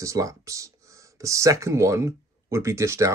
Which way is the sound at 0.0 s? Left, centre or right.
Centre.